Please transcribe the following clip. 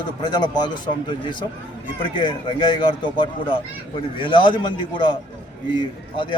ప్రజల భాగస్వామ్యంతో చేసాం. ఇప్పటికే రంగయ్య గారితో పాటు కూడా కొన్ని వేలాది మంది కూడా ఈ పాదయాత్ర.